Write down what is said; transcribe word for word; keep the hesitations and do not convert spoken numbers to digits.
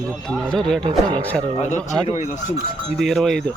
చెప్తున్నాడు. రేట్ అయితే లక్ష అరవై వేలు. అది ఇరవై ఐదు వస్తుంది. ఇది ఇరవై ఐదు.